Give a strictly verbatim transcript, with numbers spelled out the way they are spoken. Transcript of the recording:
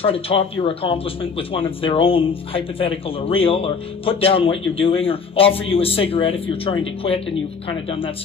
Try to top your accomplishment with one of their own, hypothetical or real, or put down what you're doing, or offer you a cigarette if you're trying to quit and you've kind of done that.